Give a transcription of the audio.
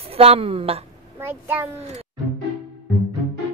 Thumb. My thumb.